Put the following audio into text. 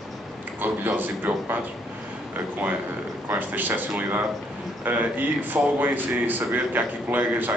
Orgulhosos e preocupados com esta excepcionalidade, e folgo em saber que há aqui colegas já.